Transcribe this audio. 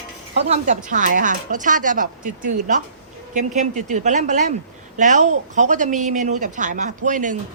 เขาทำจับฉ่ายอะค่ะ รสชาติจะแบบจืดๆเนาะเค็มๆจืดๆปลาแรมปลาแรมแล้วเขาก็จะมีเมนูจับฉ่ายมาถ้วยหนึ่ง